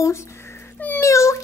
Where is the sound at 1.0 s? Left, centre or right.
Left.